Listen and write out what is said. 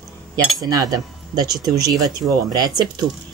Ja se nadam da ćete uživati u ovom receptu.